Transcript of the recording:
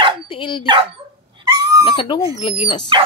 Ang tiil di. Nakadungog lagi na siya.